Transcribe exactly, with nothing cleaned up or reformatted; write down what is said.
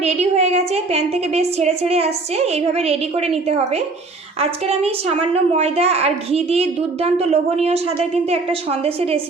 Ready হয়ে গেছে, pan থেকে বেশ ছেড়ে ছেড়ে আসছে। এইভাবে রেডি করে নিতে হবে। আজকের আমি সামান্য ময়দা আর ঘি দিয়ে দুর্দান্ত লোভনীয় স্বাদের কিন্তু একটা সন্দেশের রেসিপি।